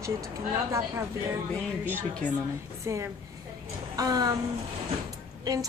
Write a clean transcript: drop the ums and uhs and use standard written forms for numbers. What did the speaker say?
Jeito que não dá pra ver. Bem, bem pequena, né? Sim.